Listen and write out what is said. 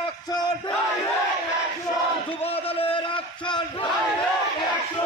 Action, যুব দলের action.